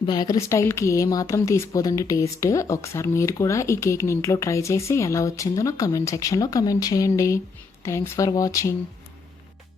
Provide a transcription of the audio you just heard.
Bakery స్టైల్కి ఏ మాత్రం తీసిపోదండి taste. ఒకసారి మీరు కూడా ఈ కేక్ని ఇంట్లో ట్రై చేసి ఎలా వచ్చిందో నాకు కమెంట్ సెక్షన్లో కమెంట్ చేయండి. Thanks for watching.